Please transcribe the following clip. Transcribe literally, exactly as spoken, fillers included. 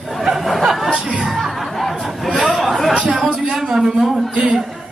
Qui, qui a rendu l'âme à un moment et.